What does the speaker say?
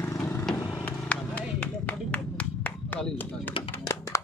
Kali, kali.